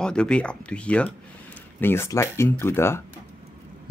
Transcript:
All the way up to here. Then you slide into the